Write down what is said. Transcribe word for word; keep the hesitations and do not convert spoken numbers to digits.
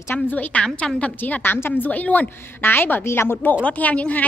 Trăm rưỡi, tám trăm, thậm chí là tám trăm rưỡi luôn. Đấy, bởi vì là một bộ nó theo những hai.